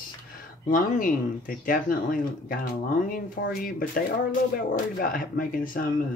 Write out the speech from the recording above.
Longing. They definitely got a longing for you, but they are a little bit worried about making some of